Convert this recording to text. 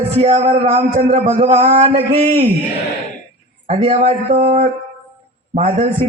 સિયાવર રામચંદ્ર ભગવાન કી. આધી અવાજ તો માધવસિંહ.